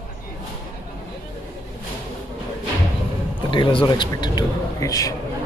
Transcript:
The dealers are expected to reach.